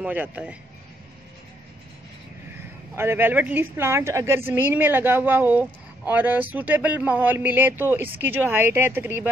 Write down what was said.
हो जाता है। और velvet leaf plant अगर ज़मीन में लगा हुआ हो और सूटेबल माहौल मिले तो इसकी जो हाइट है तकरीबन।